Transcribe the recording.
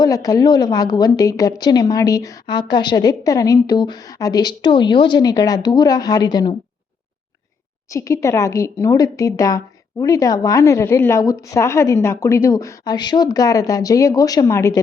ಅಲ್ಲೋಲಕಲ್ಲೋಲವಾಗುವಂತೆ ಗರ್ಜನೆ ಮಾಡಿ ಆಕಾಶದೆತ್ತರ ನಿಂತು ಅದೆಷ್ಟೋ ಯೋಜನೆಗಳ ದೂರ ಹಾರಿದನು. ಚಕಿತರಾಗಿ ನೋಡುತ್ತಿದ್ದ ಉಳಿದ ವಾನರರೆಲ್ಲ ಉತ್ಸಾಹದಿಂದ ಕುಣಿದು ಹರ್ಷೋದ್ಗಾರದ ಜಯಘೋಷ ಮಾಡಿದರು.